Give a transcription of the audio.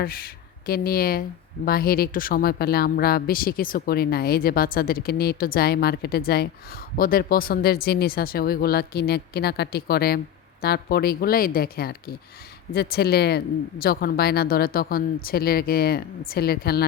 কে নিয়ে বাহিরে একটু সময় পেলে আমরা বেশি কিছু করি না। এই যে বাচ্চাদেরকে নিয়ে একটু যাই, মার্কেটে যাই, ওদের পছন্দের জিনিস আসে ওইগুলা কেনাকাটি করে, তারপর এগুলাই দেখে আর কি। যে ছেলে যখন বায়না ধরে তখন ছেলের খেলনা।